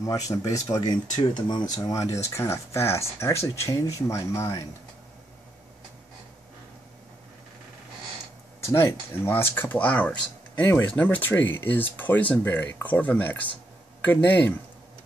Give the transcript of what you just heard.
I'm watching a baseball game too at the moment, so I want to do this kind of fast. I actually changed my mind tonight in the last couple hours. Anyways, number 3 is Poisonberry, Corvimex. Good name.